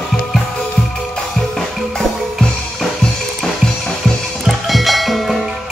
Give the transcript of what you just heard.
(no speech)